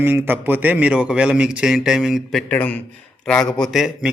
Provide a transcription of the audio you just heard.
తప్పితే మీరు ఒకవేళ మీకు చైన్ టైమింగ్ పెట్టడం రాకపోతే మీకు.